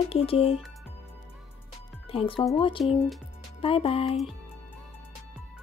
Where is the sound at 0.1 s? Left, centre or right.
Centre.